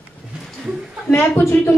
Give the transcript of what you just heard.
मैं पूछ रही तुम।